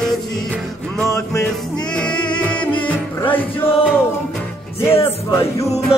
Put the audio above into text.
Вновь мы с ними пройдем детство, юность.